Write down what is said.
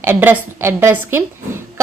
అడ్రస్కి.